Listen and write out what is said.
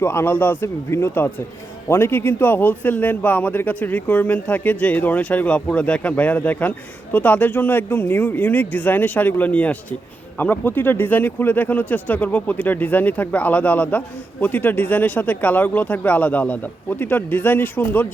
আলাদা আছে, ভিন্নতা আছে। অনেকে কিন্তু হোলসেল নেন বা আমাদের কাছে রিকোয়ারমেন্ট থাকে যে এই ধরনের শাড়িগুলো আপুরা দেখান, ভাইয়ারা দেখান, তো তাদের জন্য একদম নিউ ইউনিক ডিজাইনের শাড়িগুলো নিয়ে আসছি। আমরা প্রতিটা ডিজাইনই খুলে দেখানোর চেষ্টা করব। প্রতিটা ডিজাইনই থাকবে আলাদা আলাদা, প্রতিটা ডিজাইনের সাথে কালারগুলো থাকবে আলাদা আলাদা, প্রতিটা ডিজাইনই সুন্দর।